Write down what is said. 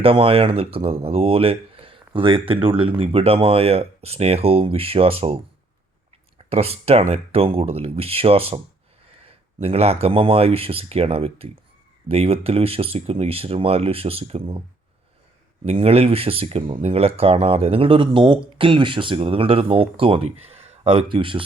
നിബിഡമായാണ് നിൽക്കുന്നത്. അതുപോലെ ഹൃദയത്തിന്റെ ഉള്ളിൽ നിബിഡമായ സ്നേഹവും വിശ്വാസവും, ട്രസ്റ്റാണ് ഏറ്റവും കൂടുതൽ വിശ്വാസം. നിങ്ങളെ അഗമമായി വിശ്വസിക്കുകയാണ് ആ വ്യക്തി. ദൈവത്തിൽ വിശ്വസിക്കുന്നു, ഈശ്വരന്മാരിൽ വിശ്വസിക്കുന്നു, നിങ്ങളിൽ വിശ്വസിക്കുന്നു, നിങ്ങളെ കാണാതെ നിങ്ങളുടെ ഒരു നോക്കിൽ വിശ്വസിക്കുന്നു. നിങ്ങളുടെ ഒരു നോക്ക് മതി ആ വ്യക്തി വിശ്വസിക്കും.